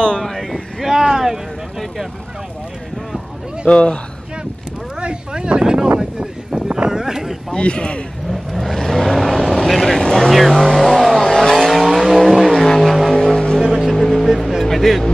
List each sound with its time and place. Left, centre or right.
0.2 s speech: centre
3.6 s speech: left
5.0 s speech: right
5.9 s a sound: centre
7.5 s speech: left
8.3 s vehicle: centre
13.1 s vehicle: centre
13.7 s vehicle: centre
14.6 s music: centre